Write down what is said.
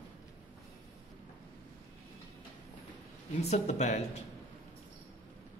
Insert the belt.